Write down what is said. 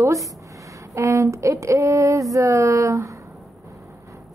And it is.